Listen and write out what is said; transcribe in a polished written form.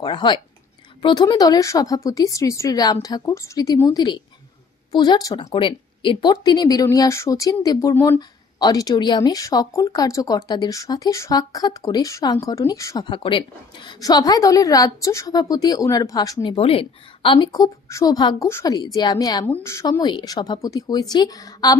করা হয়। প্রথমে দলের সভাপতি শ্রী শ্রী রাম ঠাকুর স্মৃতি মন্দিরে পূজার্চনা করেন। এরপর তিনি বিলোনিয়া শচীন দেববর্মন অডিটোরিয়ামে সকল কার্যকর্তাদের সাথে সাক্ষাৎ করে সাংগঠনিক সভা করেন। সভায় দলের রাজ্য সভাপতি ওনার ভাষণে বলেন, আমি খুব সৌভাগ্যশালী যে আমি এমন সময়ে সভাপতি হয়েছি।